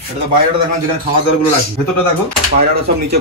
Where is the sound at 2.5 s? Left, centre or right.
Right.